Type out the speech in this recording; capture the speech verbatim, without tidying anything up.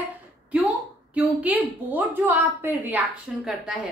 क्यों? क्योंकि बोट जो आप पे रिएक्शन करता है।